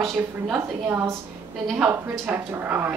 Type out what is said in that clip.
For nothing else than to help protect our eyes.